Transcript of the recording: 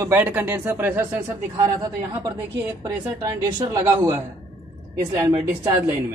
Bad condenser pressure sensor दिखा रहा था, तो यहाँ पर देखिए एक प्रेशर ट्रांसड्यूसर लगा हुआ है इस लाइन में, डिस्चार्ज लाइन में।